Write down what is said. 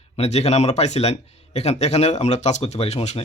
মানে যেখানে আমরা পাইছি লাইন, এখানে আমরা টাচ করতে পারি, সমস্যা নেই।